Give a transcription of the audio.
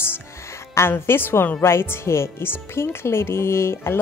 And this one right here is Pink Lady.